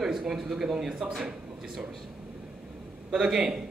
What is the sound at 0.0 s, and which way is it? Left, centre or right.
Speech, centre.